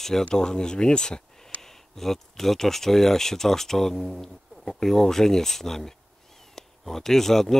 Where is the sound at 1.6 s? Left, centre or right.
Centre.